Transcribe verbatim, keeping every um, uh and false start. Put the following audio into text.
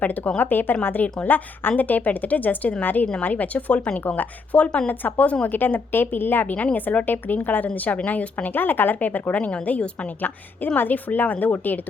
எடுத்துக்கோங்க. பேப்பர் மாதிரி இருக்கும்ல, அந்த டேப் எடுத்துகிட்டு ஜஸ்ட் இது மாதிரி இந்த மாதிரி வச்சு ஃபோல்ட் பண்ணிக்கோங்க. ஃபோல்ட் பண்ண சப்போஸ் உங்ககிட்ட அந்த டேப் இல்லை அப்படின்னா நீங்கள் Cello tape green colour இருந்துச்சு அப்படின்னா யூஸ் பண்ணிக்கலாம். இல்லை கலர் பேப்பர் கூட நீங்கள் வந்து யூஸ் பண்ணிக்கலாம். இது மாதிரி ஃபுல்லாக வந்து ஒட்டி எடுத்து.